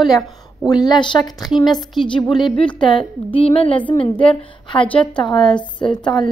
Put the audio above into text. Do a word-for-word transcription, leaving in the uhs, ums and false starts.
ولا chaque trimestre كي يجيبوا les bulletins، ديما لازم ندير حاجات تاع تاع.